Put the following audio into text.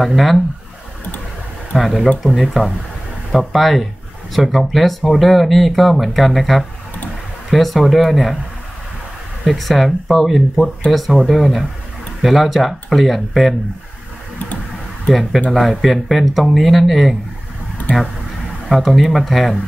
จากนั้นเดี๋ยวลบตรงนี้ก่อน ต่อไปส่วนของ placeholder นี่ก็เหมือนกันนะครับ placeholder เนี่ย example input placeholder เนี่ย เดี๋ยวเราจะเปลี่ยนเป็นอะไร เปลี่ยนเป็นตรงนี้นั่นเองนะครับ เอาตรงนี้มาแทน